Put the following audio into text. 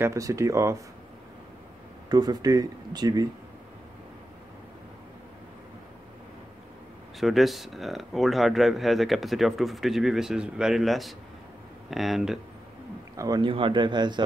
Capacity of 250 GB. So this old hard drive has a capacity of 250 GB, which is very less, and our new hard drive has